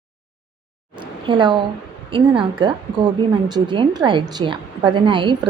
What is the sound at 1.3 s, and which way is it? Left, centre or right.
A woman's voice, centre.